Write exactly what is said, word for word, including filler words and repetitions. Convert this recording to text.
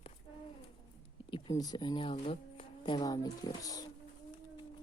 İpimizi öne alıp devam ediyoruz.